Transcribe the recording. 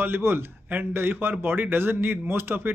Soluble, and if our body doesn't need most of it,